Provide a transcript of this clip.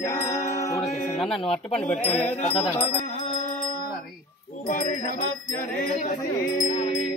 చూడు నాన్న, నువ్వు అరటిపండు పెట్టుకోండి పెద్దదాన్ని.